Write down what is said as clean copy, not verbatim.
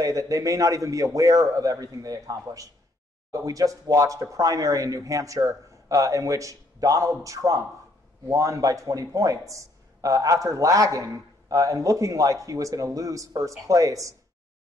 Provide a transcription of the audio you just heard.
That they may not even be aware of everything they accomplished. But we just watched a primary in New Hampshire in which Donald Trump won by 20 points after lagging and looking like he was going to lose first place.